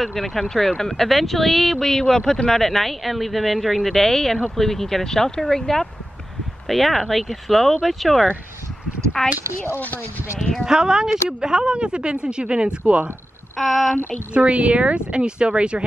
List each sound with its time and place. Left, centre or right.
0.0 s speech: centre
1.0 s speech: centre
6.7 s speech: centre
9.2 s speech: left
10.7 s speech: right
12.8 s speech: right
13.6 s speech: centre
14.3 s speech: right